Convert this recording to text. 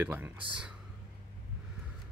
Seedlings.